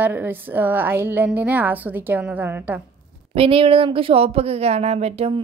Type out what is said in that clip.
ഐലൻഡിനെ ആസ്വദിക്കാവുന്നതാണ് കേട്ടോ. പിന്നെ ഇവിടെ നമുക്ക് ഷോപ്പൊക്കെ കാണാൻ പറ്റും.